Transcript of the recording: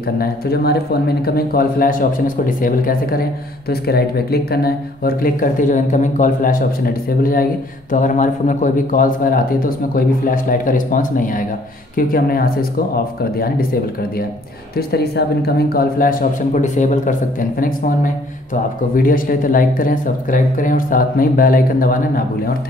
करना है। तो जो हमारे फ़ोन में incoming call flash option है इसको डिसेबल कैसे करें, तो इसके राइट पे क्लिक करना है और क्लिक करते ही जो incoming call flash option है डिसेबल हो जाएगी। तो अगर हमारे फ़ोन में कोई भी कॉल्स वगैरह आती है तो उसमें कोई भी फ्लैश लाइट का रिस्पॉन्स नहीं आएगा, क्योंकि हमने यहाँ से इसको ऑफ कर दिया, यानी डिसेबल कर दिया है। तो इस तरीके से आप incoming call flash option को डिसेबल कर सकते हैं इन्फिनिक्स फ़ोन में। तो आपको वीडियो अच्छी लगे तो लाइक करें, सब्सक्राइब करें और साथ में ही बेल आइकन दबाना ना भूलें। और।